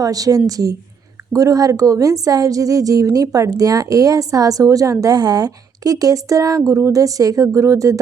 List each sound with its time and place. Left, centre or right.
0.0 s a woman's voice: right